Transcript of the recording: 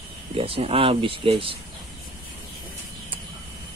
Gasnya habis guys.